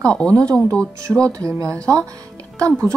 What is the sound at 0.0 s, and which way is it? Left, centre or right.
Speech, centre.